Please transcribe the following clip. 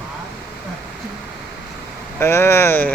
เออ